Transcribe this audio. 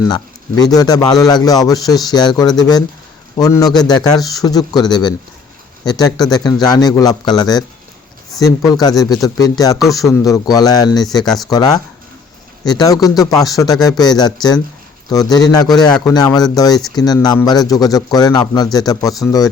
না। ভিডিওটা ভালো লাগলে অবশ্যই শেয়ার করে দেবেন, অন্যকে দেখার সুযোগ করে দেবেন। এটা একটা দেখেন রানী গোলাপ কালারের সিম্পল কাজের ভিতর প্রিন্টে এত সুন্দর, গলায় আর নিচে কাজ করা। এটাও কিন্তু 500 টাকায় পেয়ে যাচ্ছেন। তো দেরি না করে এখনই আমাদের দেওয়া স্ক্রিনের নাম্বারে যোগাযোগ করেন, আপনার যেটা পছন্দ।